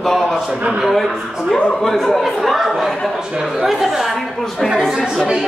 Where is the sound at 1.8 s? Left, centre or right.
Centre.